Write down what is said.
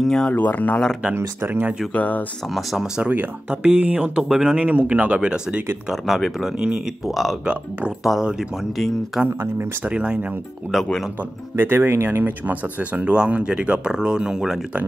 Luar nalar dan misterinya juga sama-sama seru ya. Tapi untuk Babylon ini mungkin agak beda sedikit karena Babylon ini itu agak brutal dibandingkan anime misteri lain yang udah gue nonton. BTW ini anime cuma satu season doang, jadi gak perlu nunggu lanjutannya.